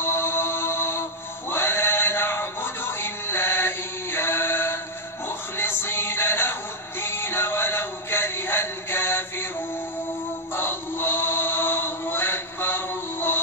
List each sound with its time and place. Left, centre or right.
0.0 s mantra: left
1.5 s music: left
10.5 s synthetic singing: left